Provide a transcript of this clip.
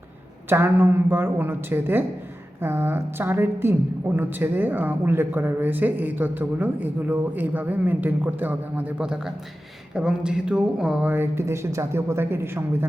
4 নম্বর অনুচ্ছেদে, 4-এর 3 অনুচ্ছেদে উল্লেখ করা রয়েছে এই তথ্যগুলো। এগুলো এইভাবে মেনটেন করতে হবে আমাদের পতাকা। এবং যেহেতু একটি দেশের জাতীয় পতাকা, এটি সংবিধান।